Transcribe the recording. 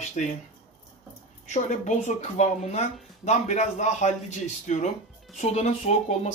Başlayın. Şöyle boza kıvamından biraz daha hallice istiyorum. Sodanın soğuk olması.